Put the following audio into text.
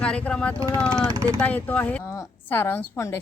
कार्यक्रमातून देता येतो आहे. सारांश फाउंडेशन.